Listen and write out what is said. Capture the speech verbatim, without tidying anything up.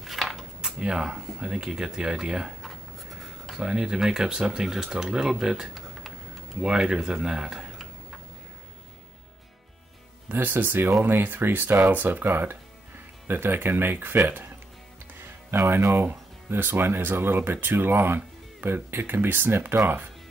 Yeah, I think you get the idea. So I need to make up something just a little bit wider than that. This is the only three styles I've got that I can make fit. Now I know this one is a little bit too long, but it can be snipped off.